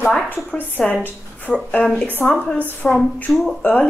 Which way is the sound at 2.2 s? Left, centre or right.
Left.